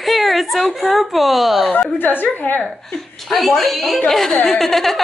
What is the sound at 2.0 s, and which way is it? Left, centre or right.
Speech, left.